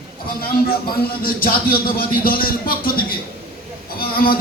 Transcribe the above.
এবং আমরা বাংলাদেশ জাতীয়তাবাদী দলের পক্ষ থেকে এবং আমাদের।